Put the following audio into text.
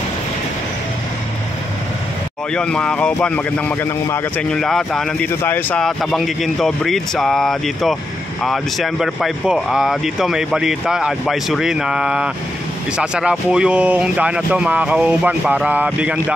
O yun mga kauban, magandang magandang umaga sa inyong lahat. Nandito tayo sa Tabang Guiguinto Bridge dito. December 5 po. Dito may balita, advisory na isasara po yung daan na to mga kauban para bigyan